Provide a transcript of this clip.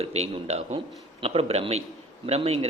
Pain உண்டாகும். அப்புறம் பிரம்மைங்கிறது.